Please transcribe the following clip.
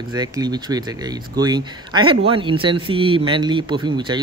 Exactly which way it's going. I had one Insensi manly perfume which I